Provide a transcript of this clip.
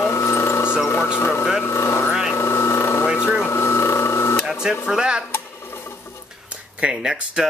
So it works real good. Alright, all the way through. That's it for that. Okay, next